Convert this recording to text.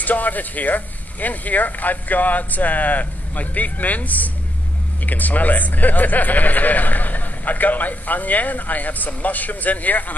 Started here. In here, I've got my beef mince. You can smell it. Yeah. I've got my onion. I have some mushrooms in here, and